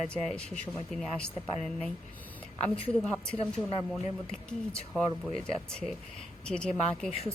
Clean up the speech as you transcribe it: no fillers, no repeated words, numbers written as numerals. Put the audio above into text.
যায়, সে সময় তিনি আসতে পারেন নাই। আমি শুধু ভাবছিলাম যে ওনার মনের মধ্যে কী ঝড় বয়ে যাচ্ছে, যে যে মাকে সুস্থ।